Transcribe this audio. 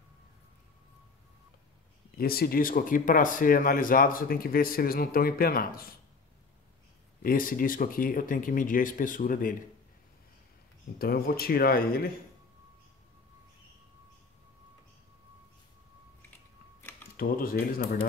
Esse disco aqui, para ser analisado, você tem que ver se eles não estão empenados. Esse disco aqui eu tenho que medir a espessura dele. Então eu vou tirar ele. Todos eles, na verdade.